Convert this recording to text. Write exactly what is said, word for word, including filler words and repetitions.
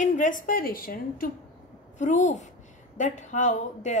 In respiration, to prove that how there